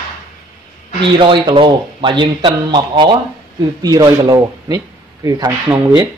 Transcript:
200គីឡូបើយើងកិនមកល្អគឺ200គីឡូនេះគឺខាងក្នុងវា។